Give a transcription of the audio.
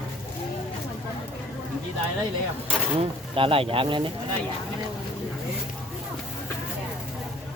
ได้เลยเลยครับ อืมได้หลายอย่างเลยนี่ ได้อย่าง